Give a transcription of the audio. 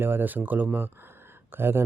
લેવાતા સંકુલોમાં કયા કયા?